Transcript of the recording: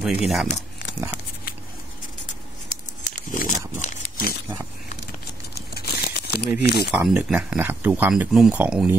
เพื่อนพี่นะครับเนาะนะครับ ดูนะครับเนาะนี่นะครับ เพื่อนพี่ดูความหนึกนะครับ ดูความหนึกนุ่มขององค์นี้